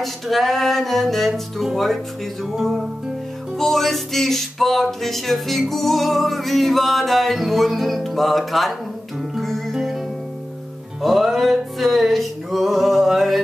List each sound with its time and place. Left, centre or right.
0.0 s music: centre
11.0 s music: centre